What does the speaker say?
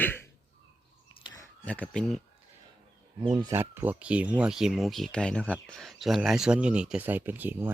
แล้วก็เป็น มูลสัตว์พวกขี้งัวขี้หมูขี้ไก่เนาะครับ ส่วนหลายสวนอยู่นี่จะใส่เป็นขี้งัว